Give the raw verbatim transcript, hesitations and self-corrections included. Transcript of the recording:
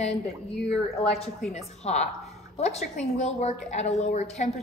That your ElectroClean is hot. ElectroClean will work at a lower temperature.